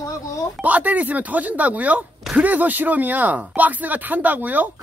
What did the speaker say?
하고 배터리 있으면 터진다고요? 그래서 실험이야. 박스가 탄다고요?